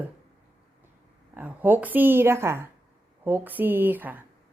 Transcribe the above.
64นะคะ64ค่ะ